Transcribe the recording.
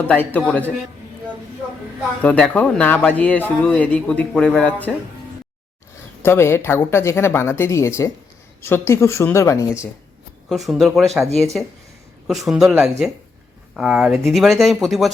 দায়িত্ব পড়েছে। তো দেখো না বাজিয়ে শুধু এদিক ওদিক করে বেড়াচ্ছে। তবে ঠাকুরটা যেখানে বানাতে দিয়েছে সত্যি খুব সুন্দর বানিয়েছে, খুব সুন্দর করে সাজিয়েছে, খুব সুন্দর লাগছে। আর দিদি বাড়িতে আমি প্রতি বছর।